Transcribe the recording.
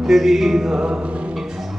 Querida.